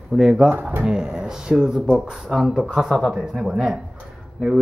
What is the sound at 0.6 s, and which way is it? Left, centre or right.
Speech, right.